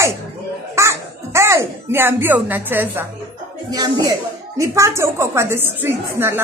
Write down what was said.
Hey, hey, niambie unacheza. Niambie. Nipate huko kwa the streets na.